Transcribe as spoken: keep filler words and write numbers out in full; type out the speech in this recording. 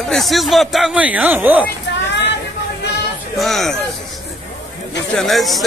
Eu preciso voltar amanhã, vou. Ah, não tinha nem.